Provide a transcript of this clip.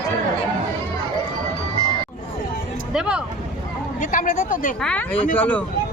দেবো যে কামড়ে দে তো দে। হ্যাঁ। এই চলো।